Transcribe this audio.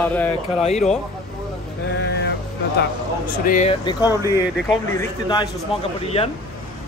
Karai då. Vänta. Så det kommer bli riktigt nice att smaka på det igen.